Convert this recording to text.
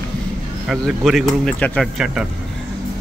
आज चाहिँ गोरे गुरुङले chatter chatter.